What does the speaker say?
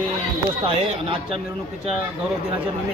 गोष्ट आहे आणि आजच्या मिरवणुकीच्या गौरव दिनाच्या निमित्त.